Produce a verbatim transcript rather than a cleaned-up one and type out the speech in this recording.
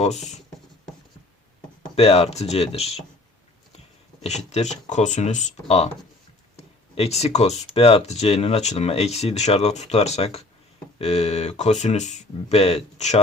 Cos B artı C'dir. Eşittir kosinüs A. Eksi cos B artı C'nin açılımı, eksiyi dışarıda tutarsak e, kosinüs B çarpı.